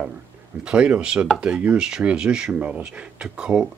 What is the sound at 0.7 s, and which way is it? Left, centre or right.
Speech, centre.